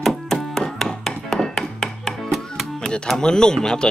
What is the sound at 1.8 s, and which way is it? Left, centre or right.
Music, centre.